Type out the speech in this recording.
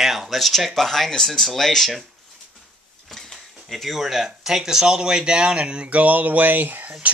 Now, let's check behind this insulation. If you were to take this all the way down and go all the way